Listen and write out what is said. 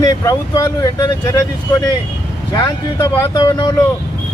ప్రభుత్వాలు వెంటనే చర్య తీసుకొని శాంతియుత వాతావరణంలో.